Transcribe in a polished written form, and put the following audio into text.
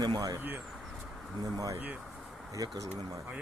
Немає. Є. Немає. Є. А я кажу, немає. А.